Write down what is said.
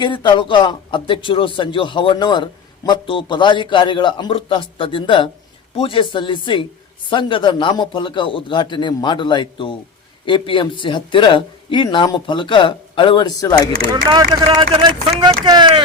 ಹುಕ್ಕೇರಿ ತಾಲೂಕಾ ಅಧ್ಯಕ್ಷರು ಸಂಜೀವ್ ಹವಣ್ಣವರ್ ಮತ್ತು ಪದಾಧಿಕಾರಿಗಳ ಅಮೃತ ಹಸ್ತದಿಂದ ಪೂಜೆ ಸಲ್ಲಿಸಿ ಸಂಘದ ನಾಮಫಲಕ ಉದ್ಘಾಟನೆ ಮಾಡಲಾಯಿತು. ಎಪಿಎಂಸಿ ಹತ್ತಿರ ಈ ನಾಮಫಲಕ ಅಳವಡಿಸಲಾಗಿದೆ. ಕರ್ನಾಟಕ ರಾಜ್ಯ ರೈತ ಸಂಘಕ್ಕೆ.